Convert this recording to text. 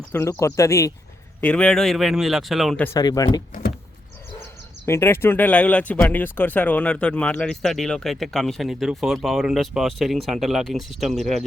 చెప్తుండు. కొత్తది 27, 28 లక్షల్లో ఉంటుంది సార్ ఈ బండి. ఇంట్రెస్ట్ ఉంటే లైవ్లో వచ్చి బండి చూసుకోరు సార్. ఓనర్ తోటి మాట్లాడిస్తా. డీలోకి అయితే కమిషన్ ఇద్దరు. Four power windows, power steering, centre locking system, mirror.